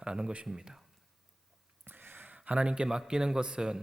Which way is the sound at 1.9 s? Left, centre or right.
Right.